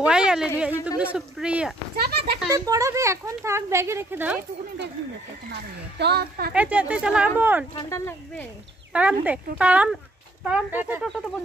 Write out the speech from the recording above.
ᱦᱚᱦᱚᱣᱟᱭᱟᱞᱮ, ᱱᱩᱭᱟᱜ ᱧᱩᱛᱩᱢ ᱫᱚ ᱥᱩᱯᱨᱤᱭᱟ᱾ ᱯᱚড়াবে, এখন থাক, ব্যাগে রেখে দাও। ᱮ, ᱪᱮᱫ ᱛᱮ ᱪᱟᱞᱟᱜ ᱟᱵᱚᱱ? ঠান্ডা লাগবে। ᱛᱟᱲᱟᱢ ᱛᱮ, ᱛᱟᱲᱟᱢ ᱛᱟᱲᱟᱢ ᱛᱮ ᱥᱮ ᱴᱳᱴᱳ ᱛᱮᱵᱚᱱ?